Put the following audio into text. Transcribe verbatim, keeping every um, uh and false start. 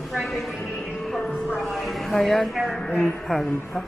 하얀 움파룸파.